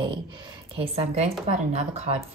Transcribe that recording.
Okay, so I'm going to pull out another card.